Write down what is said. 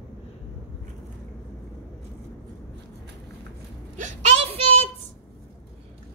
Aphids!